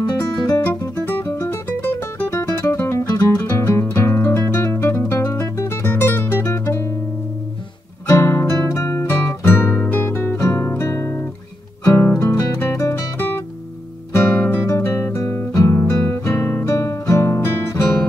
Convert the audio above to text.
(no speech)